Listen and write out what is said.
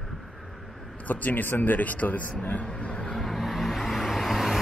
こっちに住んでる人ですね。